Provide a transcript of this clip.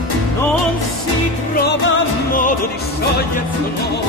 Non si trova modo di sciogliere sto nodo.